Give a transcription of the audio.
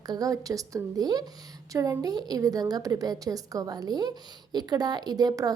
చక్కగా వచ్చేస్తుంది. చూడండి, ఈ విధంగా ప్రిపేర్ చేసుకోవాలి. ఇక్కడ ఇదే.